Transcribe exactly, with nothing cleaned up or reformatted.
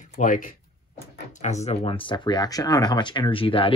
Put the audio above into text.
Like, as a one-step reaction. I don't know how much energy that